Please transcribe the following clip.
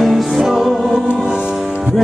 Flow.